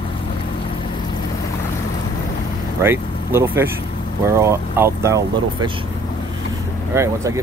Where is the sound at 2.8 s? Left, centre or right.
Centre.